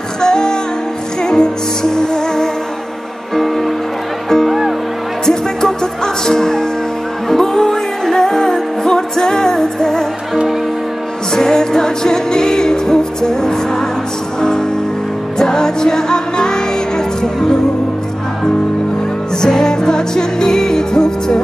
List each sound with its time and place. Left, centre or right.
0.2 s music: centre
3.3 s music: centre
11.3 s music: centre
15.3 s music: centre
19.4 s music: centre